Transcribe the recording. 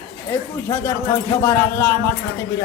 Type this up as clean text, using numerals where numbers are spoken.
21,600 বার আল্লাহ আমার সাথে।